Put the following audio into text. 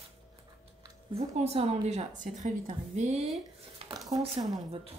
Vous concernant déjà, c'est très vite arrivé. Concernant votre